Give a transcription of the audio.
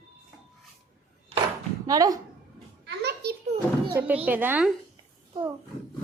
నడు. చెప్పిప్పేదా?